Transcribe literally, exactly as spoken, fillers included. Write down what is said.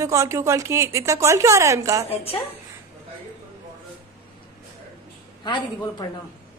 Call क्यों call किए, इतना कॉल क्यों आ रहा है उनका? अच्छा हाँ दीदी बोलो, प्रणाम।